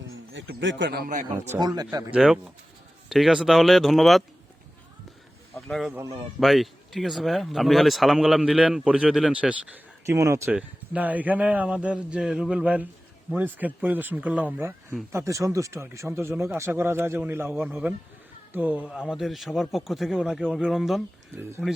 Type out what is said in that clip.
একটু ব্রেক করেন, আমরা এখন ফুল একটা যাই হোক, ঠিক আছে, তাহলে ধন্যবাদ। আপনাকে ধন্যবাদ। ভাই। ঠিক আছে ভাইয়া। আপনি খালি সালাম কালাম দিলেন, পরিচয় দিলেন, শেষ। কি মনে হচ্ছে? না, এখানে আমাদের যে রুবেল ভাইয়ের মরিচ ক্ষেত পরিদর্শন করলাম আমরা, তাতে সন্তুষ্ট আর কি, সন্তোষজনক। আশা করা যায় যে উনি লাভবান হবেন। তো আমাদের সবার পক্ষ থেকে ওনাকে অভিনন্দন। উনি।